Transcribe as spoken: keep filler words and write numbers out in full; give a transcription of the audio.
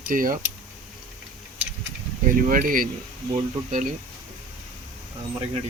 ചെയ്യുക. പരിപാടി കഴിഞ്ഞു. ബോൾട്ട് ഇട്ടാൽ ഹാമറിങ് അടിക്കും.